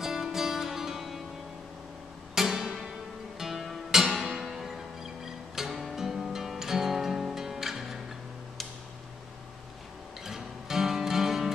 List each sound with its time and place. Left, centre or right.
0.0 s music: centre
2.3 s music: centre
10.2 s music: centre